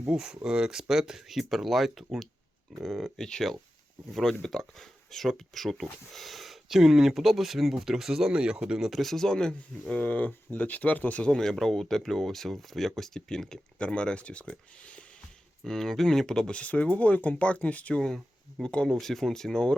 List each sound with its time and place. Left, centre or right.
0.1 s speech: centre
8.3 s speech: centre
8.9 s speech: centre
10.0 s speech: left
11.3 s speech: centre
13.0 s speech: centre
15.6 s speech: centre
16.5 s speech: left
18.6 s speech: centre